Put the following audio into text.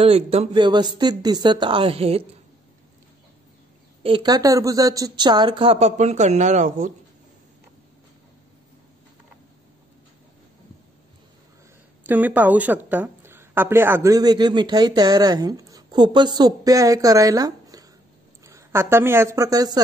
एकदम व्यवस्थित दिसत आहेत. एका टरबूजाचे 4 खाप आपण करणार आहोत. तुम्ही पाहू शकता आपली आगळी वेगळी मिठाई तयार आहे. खूपच सोपे आहे करायला. आता मी याच प्रकारे.